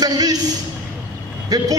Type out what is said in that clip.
Service et pour